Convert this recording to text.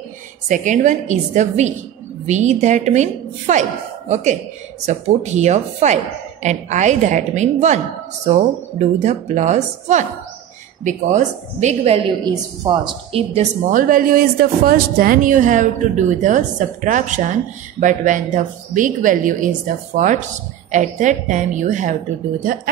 Second one is the V. V, that means 5. Okay, so put here 5 and I, that means 1. So do the plus 1, because big value is first. If the small value is the first, then you have to do the subtraction, but when the big value is the first, at that time you have to do the